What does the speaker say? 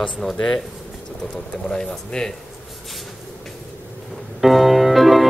ますので、ちょっと撮ってもらいますね。